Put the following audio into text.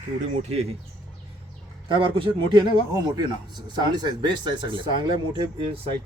एवढी मोठी आहे ही. काय बारको शेठ, मोठी आहे ना बा? हो, मोठी ना, चांगली size, best size सगळे. चांगल्या मोठे साईज.